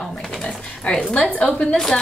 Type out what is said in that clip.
Oh my goodness. All right, let's open this up.